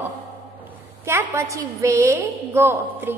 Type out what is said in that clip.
ત્યાર પછી વે ગ.